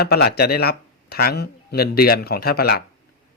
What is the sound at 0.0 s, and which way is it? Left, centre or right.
Speech, left.